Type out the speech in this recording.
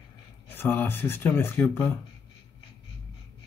सारा सिस्टम इसके ऊपर।